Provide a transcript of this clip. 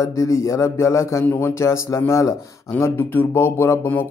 Deli yarabi Ala ka ɲɔgɔn caya silamɛya la. An ka docteurbaw bɔra Bamakɔ.